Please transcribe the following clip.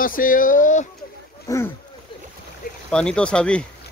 Ase, pani to sabi.